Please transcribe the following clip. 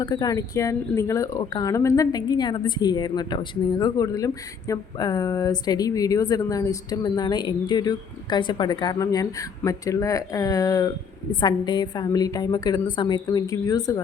ഒക്കെ കാണിക്കാൻ നിങ്ങൾ കാണുമെന്നുണ്ടെങ്കിൽ ഞാനത് ചെയ്യായിരുന്നു കേട്ടോ. പക്ഷെ നിങ്ങൾക്ക് കൂടുതലും ഞാൻ സ്റ്റഡി വീഡിയോസ് ഇടുന്നതാണ് ഇഷ്ടം എന്നാണ് എന്റെ ഒരു കാഴ്ചപ്പാട്. കാരണം ഞാൻ മറ്റുള്ള സൺഡേ ഫാമിലി ടൈമൊക്കെ ഇടുന്ന സമയത്തും എനിക്ക് വ്യൂസ്.